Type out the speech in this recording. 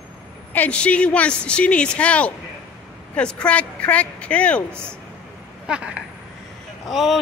And she needs help. Because crack kills. Oh,